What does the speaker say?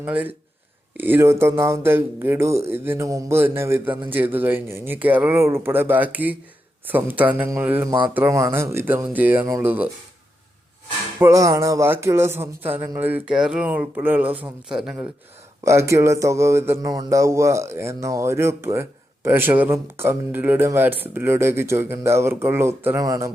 21-ാമത്തെ ഗഡു ഇതിനു മുമ്പ് തന്നെ വിതരണം ചെയ്തു കഴിഞ്ഞു. ഇനി കേരളം ഉൾപ്പെടെ ബാക്കി സംസ്ഥാനങ്ങളിൽ മാത്രമാണ് വിതരണം ചെയ്യാനുള്ളത്. അപ്പോഴാണ് ബാക്കിയുള്ള സംസ്ഥാനങ്ങളിൽ, കേരളം ഉൾപ്പെടെയുള്ള സംസ്ഥാനങ്ങളിൽ ബാക്കിയുള്ള തുക വിതരണം ഉണ്ടാവുക എന്ന് ഓരോ പ്രേക്ഷകരും കമൻറ്റിലൂടെയും വാട്സപ്പിലൂടെയൊക്കെ ചോദിക്കുന്നുണ്ട്. അവർക്കുള്ള ഉത്തരമാണ്.